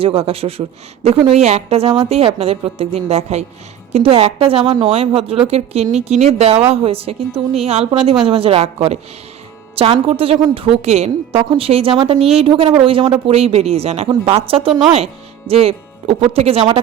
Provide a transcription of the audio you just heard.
কাকা শ্বশুর। দেখুন, ওই একটা জামাতেই আপনাদের প্রত্যেকদিন দেখাই, কিন্তু একটা জামা নয়, ভদ্রলোকের কিনে দেওয়া হয়েছে, কিন্তু উনি আলপনাদি মাঝে মাঝে রাগ করে। চান করতে যখন ঢোকেন তখন সেই জামাটা নিয়েই ঢোকেন, আবার ওই জামাটা পরেই বেরিয়ে যান। এখন বাচ্চা তো নয় যে উপর থেকে জামাটা।